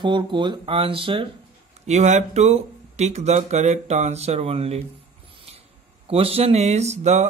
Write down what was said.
Four answer. You have to tick the correct answer only. Question is, the